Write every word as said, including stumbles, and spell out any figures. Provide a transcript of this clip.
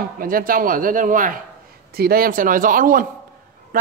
Bản gen trong và gen ngoài. Thì đây em sẽ nói rõ luôn.